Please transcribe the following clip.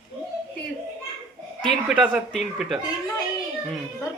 तीन. तीन पिठाचं, तीन पीठ. तीन नाही.